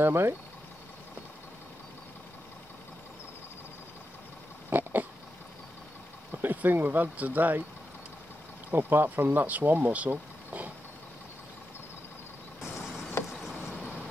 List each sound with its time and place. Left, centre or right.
0.0 s speech: right
4.6 s pig: right
6.3 s speech: right
8.7 s speech: right